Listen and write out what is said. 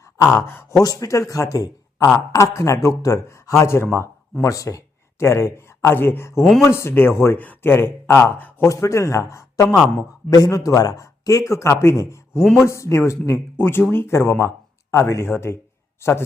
આ હોસ્પિટલ ખાતે આ આંખના ડૉક્ટર હાજરમાં મળશે. ત્યારે આજે વુમન્સ ડે હોય ત્યારે આ હોસ્પિટલના તમામ બહેનો દ્વારા કેક કાપીને વુમન્સ દિવસની ઉજવણી કરવામાં આવેલી હતી. સાથે.